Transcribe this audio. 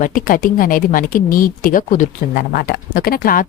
Cutting అనేది మనకి నీట్గా కుదురుతుంది అనమాట. ఓకేనా? క్లాత్.